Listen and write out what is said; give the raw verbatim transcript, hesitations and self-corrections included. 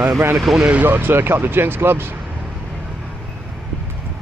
Uh, around the corner we've got a couple of gents clubs.